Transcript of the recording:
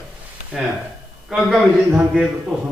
예, 깜깜해진 상태에서 또.